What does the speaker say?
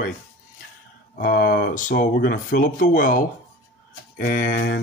So we're going to fill up the well, and